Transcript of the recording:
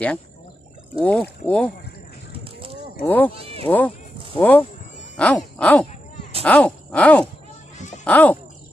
สียง โอ้โอ้ โอ้โอ้โอ้เอาเอา เอาเอา เอา